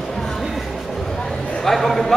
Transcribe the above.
Vai, komm, wir.